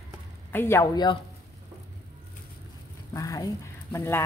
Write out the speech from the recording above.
Ấy dầu vô. Mà hãy mình làm.